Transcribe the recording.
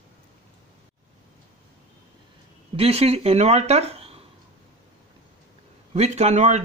This is inverter which converts